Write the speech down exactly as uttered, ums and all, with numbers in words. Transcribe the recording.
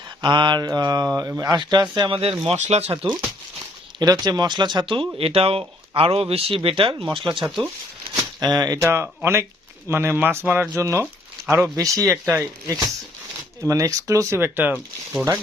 আর আরেকটা আছে আমাদের মশলা ছাতু, এটা হচ্ছে মশলা ছাতু, এটাও আরও বেশি বেটার মশলা ছাতু। এটা অনেক মানে মাছ মারার জন্য আরও বেশি একটা এক্স মানে এক্সক্লুসিভ একটা প্রোডাক্ট।